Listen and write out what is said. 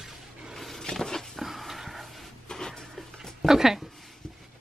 Okay.